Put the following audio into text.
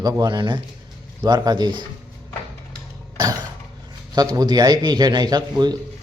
ભગવાન એને દ્વારકાધીશ સતબુદ્ધિ આપી છે ને એ સતબુદ્ધિ.